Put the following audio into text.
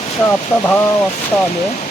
तर आत्ता 10 वाजता आलो आहे.